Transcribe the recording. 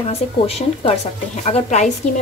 यहाँ से क्वेश्चन कर सकते हैं। अगर प्राइस की मैं